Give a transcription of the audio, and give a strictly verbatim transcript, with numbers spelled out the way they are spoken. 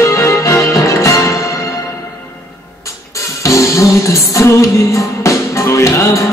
Дом мой достроен, но я.